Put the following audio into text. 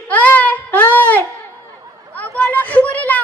ऐ, ऐ. अहो, बोलवा की पुरीला.